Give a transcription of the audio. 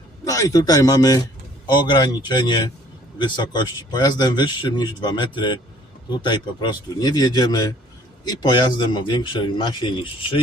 No i tutaj mamy ograniczenie wysokości. Pojazdem wyższym niż 2 metry tutaj po prostu nie wjedziemy i pojazdem o większej masie niż 3.